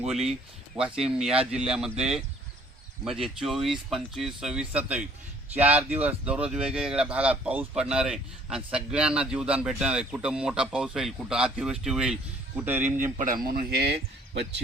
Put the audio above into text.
हिंगोली, वाशिम या जिल्ह्यामध्ये म्हणजे 24, 25, 26, 27 4 दिवस दररोज वेगवेगळ्या भागात पाऊस पडणार आहे आणि सगळ्यांना जीवदान भेटणार आहे. कुठं मोठा पाऊस होईल, कुठं अतिवृष्टी होईल, कुठं रिमझिम पडेल. म्हणून हे पश्चिम.